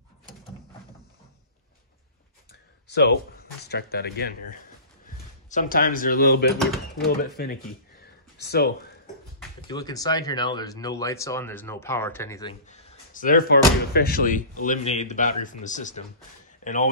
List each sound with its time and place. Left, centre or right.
2.9 s speech: left
9.7 s speech: centre